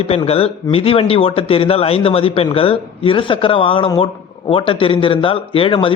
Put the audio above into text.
மதிப்பெண்கள், மிதிவண்டி ஓட்ட தெரிந்தால் 5 மதிப்பெண்கள், இருசக்கர வாகனம் ஓட்ட தெரிந்திருந்தால் 7.